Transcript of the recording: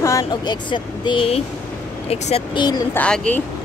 Og exit D, exit E lang taagi.